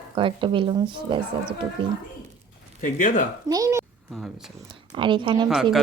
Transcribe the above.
কয়েকটা বেলুনস, ব্যাস এতটুকুই। फेंक दिया था। नहीं। हाँ, अभी चलो। আর এখানে। हाँ।